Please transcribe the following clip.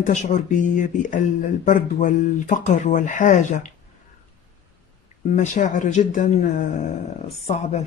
تشعر بالبرد والفقر والحاجة، مشاعر جدا صعبة.